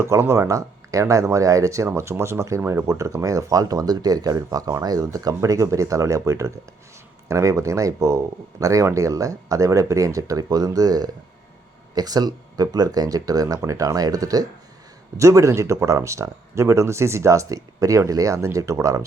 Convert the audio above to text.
குழம்ப வேணாம், ஏன்டா இந்த மாதிரி ஆயிடுச்சு, நம்ம சும்மா சும்மா க்ளீன் பண்ணிட்டு போட்டிருக்கோமே, இந்த ஃபால்ட் வந்துக்கிட்டே இருக்குது அப்படின்னு பார்க்க வேணாம். இது வந்து கம்பெனிக்கும் பெரிய தலைவலியாக போயிட்டுருக்கு. எனவே பார்த்திங்கன்னா இப்போது நிறைய வண்டிகளில் அதை விட பெரிய இன்ஜெக்டர், இப்போ வந்து எக்ஸல் பெப்பில் இருக்க இன்ஜெக்டர் என்ன பண்ணிட்டாங்கன்னா எடுத்துகிட்டு ஜூபிட்டர் இன்ஜெக்டர் போட ஆரம்பிச்சிட்டாங்க. ஜூபிட்டர் வந்து சிசி ஜாஸ்தி, பெரிய வண்டியிலேயே அந்த இன்ஜெக்டர் போட ஆரம்பிச்சிட்டாங்க.